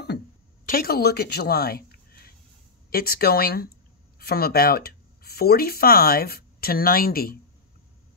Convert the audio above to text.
Take a look at July. It's going from about 45 to 90.